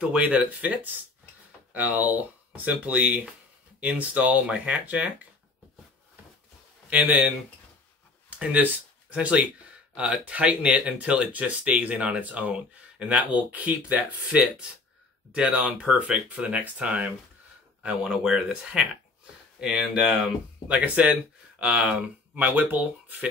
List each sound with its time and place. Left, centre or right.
0.1 s speech: right
6.9 s speech: right
8.4 s speech: right
20.2 s speech: right